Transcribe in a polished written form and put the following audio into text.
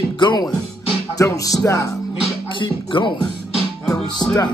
Keep going, don't stop. Keep going, don't stop.